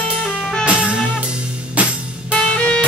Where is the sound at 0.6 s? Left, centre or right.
Right.